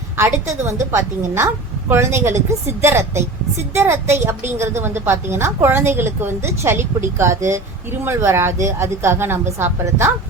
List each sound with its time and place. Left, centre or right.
0.2 s a woman's voice: right